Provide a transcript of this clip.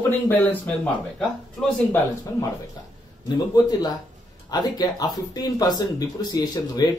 Opening balance ಮೇಲೆ ಮಾಡ್ಬೇಕಾ, closing balance ಮೇಲೆ ಮಾಡ್ಬೇಕಾ, ನಿಮಗ್ ಗೊತ್ತಿಲ್ಲ. ಅದಕ್ಕೆ ಆ 15% ಡಿಪ್ರಿಸಿಯೇಷನ್ ರೇಟ್.